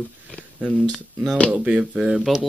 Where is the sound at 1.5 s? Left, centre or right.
Right.